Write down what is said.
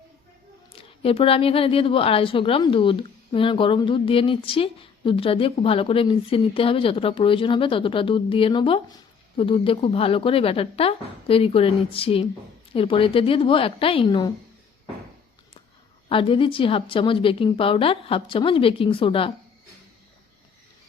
এরপর আমি এখানে দিয়ে দেবো 250 গ্রাম দুধ। এখানে গরম দুধ দিয়ে নিচ্ছি। দুধটা দিয়ে খুব ভালো করে মিশিয়ে নিতে হবে, যতটা প্রয়োজন হবে ততটা দুধ দিয়ে নেবো। তো দুধ দিয়ে খুব ভালো করে ব্যাটারটা তৈরি করে নিচ্ছি। এরপর এতে দিয়ে দেবো একটা ইনো, আর দিয়ে দিচ্ছি হাফ চামচ baking powder, half চামচ বেকিং সোডা।